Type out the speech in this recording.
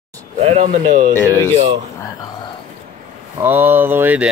Right on the nose. Here we go. All the way down.